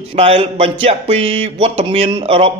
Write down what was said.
ដែលបញ្ជាក់ពីវត្តមានរប